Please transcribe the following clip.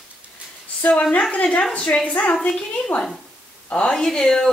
So I'm not going to demonstrate because I don't think you need one. All you do